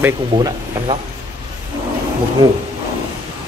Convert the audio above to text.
B04 ạ, căn góc. Một ngủ.